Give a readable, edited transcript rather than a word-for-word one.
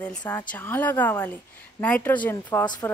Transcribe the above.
తెలుసా, చాలా కావాలి. Nitrogen, phosphorus.